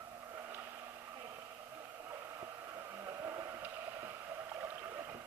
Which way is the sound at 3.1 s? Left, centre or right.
Right.